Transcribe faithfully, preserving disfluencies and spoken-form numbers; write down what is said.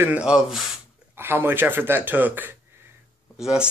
Of how much effort that took was.